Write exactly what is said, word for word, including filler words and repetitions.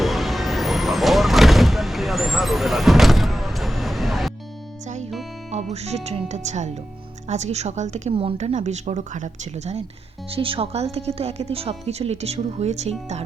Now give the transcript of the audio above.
Por favor, manténganse alejado de la যাই হোক, অবশেষে ট্রেনটা ছাড়লো। আজকে সকাল থেকে মনটা না বেশ বড় খারাপ ছিল জানেন। সেই সকাল থেকে তো একেতে সব কিছু লেটে শুরু হয়েছেই, তার।